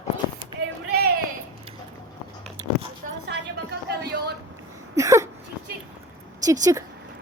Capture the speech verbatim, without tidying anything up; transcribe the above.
Emre. Sana sadece bakan kalıyor. Çık çık. Çık çık.